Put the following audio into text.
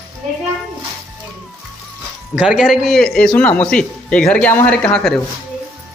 घर के हरे कि ये सुन ना मौसी, ये घर के आमा हरे, कहाँ करे हो?